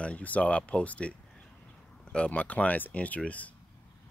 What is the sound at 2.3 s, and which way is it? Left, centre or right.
Speech, left.